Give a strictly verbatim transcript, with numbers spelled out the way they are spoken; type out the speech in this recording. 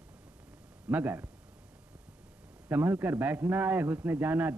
मगर संभल कर बैठना है हुस्न जाना।